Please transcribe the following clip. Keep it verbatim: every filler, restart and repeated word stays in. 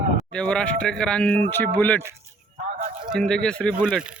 देवराष्ट्रेकरांची bullet, Hindkesari bullet.